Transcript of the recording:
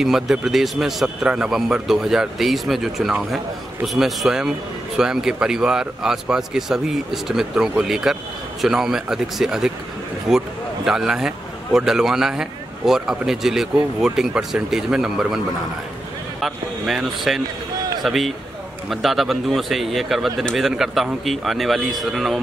मध्य प्रदेश में 17 नवंबर 2023 में जो चुनाव है उसमें स्वयं के परिवार, आसपास के सभी इष्ट मित्रों को लेकर चुनाव में अधिक से अधिक वोट डालना है और डलवाना है और अपने ज़िले को वोटिंग परसेंटेज में नंबर 1 बनाना है। मैं अनुज सेन सभी मतदाता बंधुओं से ये करबद्ध निवेदन करता हूं कि आने वाली 17 नवंबर।